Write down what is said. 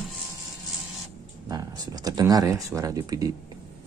Nah, sudah terdengar ya suara DVD.